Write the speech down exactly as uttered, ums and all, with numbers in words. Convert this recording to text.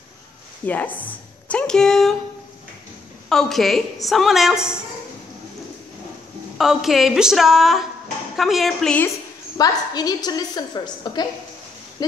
Yes. Thank you. Okay, someone else. Okay, Bushra, come here, please. But you need to listen first, okay?